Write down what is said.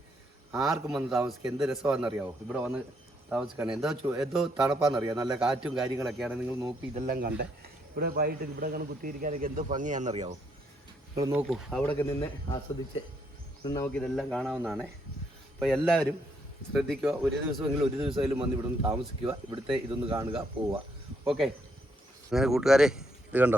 ആർക്കും വന്ന് താമസിക്കുക. എന്ത് രസമാണെന്നറിയാമോ ഇവിടെ വന്ന് താമസിക്കാൻ? എന്തോ തണുപ്പാണെന്നറിയാം, നല്ല കാറ്റും കാര്യങ്ങളൊക്കെയാണ്. നിങ്ങൾ നോക്കി ഇതെല്ലാം കണ്ട് ഇവിടെ വൈകിട്ട് ഇവിടെ അങ്ങനെ കുത്തിയിരിക്കാനൊക്കെ എന്തോ ഭംഗിയാണെന്നറിയാമോ? നിങ്ങൾ നോക്കൂ, അവിടെയൊക്കെ നിന്ന് ആസ്വദിച്ച് നിന്ന് നമുക്കിതെല്ലാം കാണാവുന്നതാണ്. അപ്പോൾ എല്ലാവരും ശ്രദ്ധിക്കുക, ഒരു ദിവസമെങ്കിലും വന്ന് ഇവിടെ ഒന്ന് താമസിക്കുക, ഇവിടുത്തെ ഇതൊന്ന് കാണുക, പോവുക. ഓക്കെ, അങ്ങനെ കൂട്ടുകാരെ ഇത് കണ്ടോ?